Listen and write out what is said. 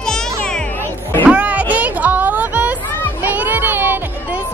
All right, I think all of us made it in. This